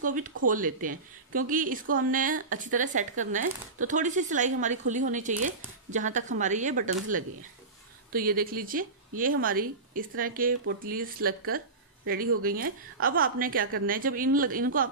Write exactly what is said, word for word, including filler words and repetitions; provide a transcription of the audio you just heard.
को भी खोल लेते हैं क्योंकि इसको हमने अच्छी तरह सेट करना है, तो थोड़ी सी सिलाई हमारी खुली होनी चाहिए जहाँ तक हमारे ये बटन्स लगे हैं। तो ये देख लीजिए, ये हमारी इस तरह के पोटलीज लगकर रेडी हो गई हैं। अब आपने क्या करना है, जब इन इनको।